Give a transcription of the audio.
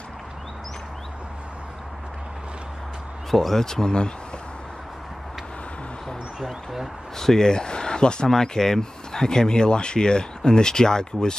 Thought I heard someone then. So yeah, last time I came here last year, and this Jag was